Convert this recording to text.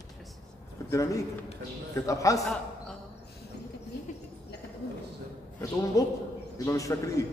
في الديناميكا كانت أبحاث؟ آه. لا، كانت open book. كانت open book، يبقى مش فاكرين.